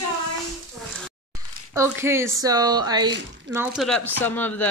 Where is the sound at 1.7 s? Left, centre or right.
Centre.